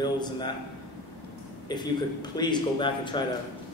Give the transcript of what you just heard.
Bills and that, if you could please go back and try to